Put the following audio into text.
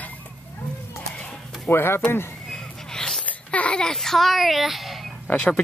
What happened? That's hard. That's sharp.